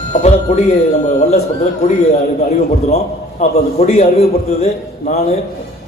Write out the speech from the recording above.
அப்போ தான் கொடியை நம்ம வல்லரசு படத்தில் கொடியை அறிமுகப்படுத்துகிறோம். அப்போ அந்த கொடியை அறிமுகப்படுத்துறது நான்.